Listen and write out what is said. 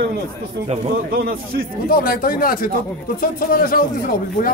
W stosunku do nas wszystkich. No dobra, to inaczej, to co należałoby zrobić, bo ja